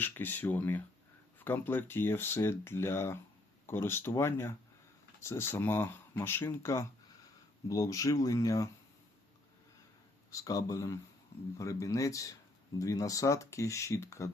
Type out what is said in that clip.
Сьомі. В комплекті є все для користування. Це сама машинка, блок живлення з кабелем, гребінець, дві насадки, щітка.